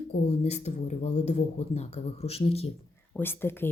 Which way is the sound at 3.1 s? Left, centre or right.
Centre.